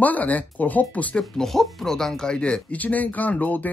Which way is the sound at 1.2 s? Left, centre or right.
Centre.